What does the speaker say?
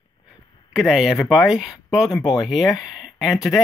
G'day everybody, Bug and Boy here, and today